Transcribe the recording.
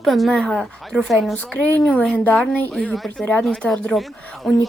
Мега трофейну скриню, легендарний і гіперзарядний стардроп.